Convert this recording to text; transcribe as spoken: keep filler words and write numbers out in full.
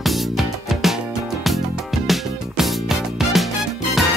(no speech)